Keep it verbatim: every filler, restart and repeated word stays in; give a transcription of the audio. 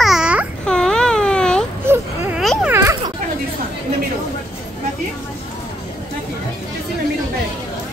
Hi. This one, in the middle. Matthew? Matthew, just in the middle there.